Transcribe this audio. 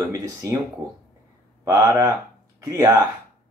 2005 para criar.